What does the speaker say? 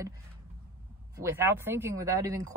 Without thinking, without even